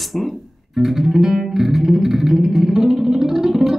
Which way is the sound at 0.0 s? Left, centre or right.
Centre.